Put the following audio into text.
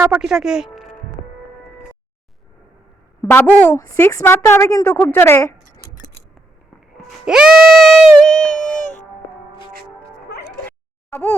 পাখিটাকে। বাবু, সিক্স মারতে হবে কিন্তু খুব জোরে। এই বাবু।